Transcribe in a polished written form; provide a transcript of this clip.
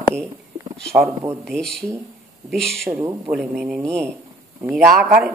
সর্বদেশী বিশ্বরূপ বলে মেনে নিয়ে নিরাকারের।